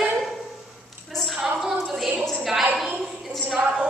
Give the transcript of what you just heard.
This confluence was able to guide me into not